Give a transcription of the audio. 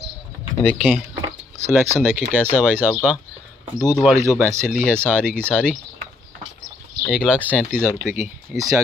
देखें सिलेक्शन देखें कैसा है भाई साहब का। दूध वाली जो भैंसें ली है सारी की सारी 1,37,000 रुपये की। इससे।